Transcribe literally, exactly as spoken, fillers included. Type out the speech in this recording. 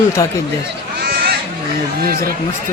થાકી જ જાય. વ્યૂ જરાક મસ્ત.